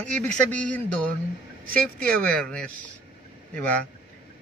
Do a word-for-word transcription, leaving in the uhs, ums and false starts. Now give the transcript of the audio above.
Ang ibig sabihin doon, safety awareness. Di ba?